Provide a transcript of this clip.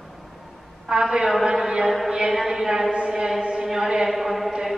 Ave o Maria, piena di grazia, il Signore è con te.